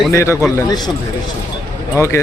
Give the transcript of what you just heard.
উনি এটা করলেন। নিঃসন্দেহে, নিঃসন্দেহে। ওকে।